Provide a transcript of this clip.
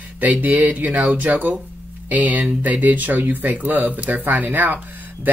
They did, you know, juggle, and they did show you fake love, but they're finding out